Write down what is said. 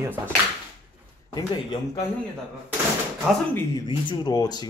사실. 굉장히 염가형에다가 가성비 위주로 지금.